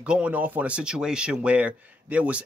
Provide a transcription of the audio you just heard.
Going off on a situation where there was